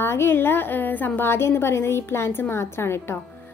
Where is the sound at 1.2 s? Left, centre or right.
Left.